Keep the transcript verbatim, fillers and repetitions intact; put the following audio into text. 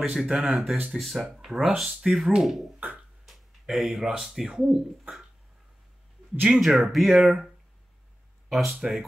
Olisi tänään testissä Rusty Rook, ei Rusty Hook. Ginger Beer, asteikolla.